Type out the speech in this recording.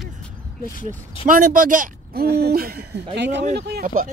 Bless, bless. Morning, Pogi. Kain ka muna, kuya. Apa.